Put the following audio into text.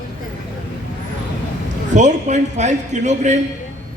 4.5 kilogram.